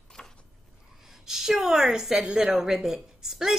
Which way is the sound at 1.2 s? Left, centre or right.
Centre.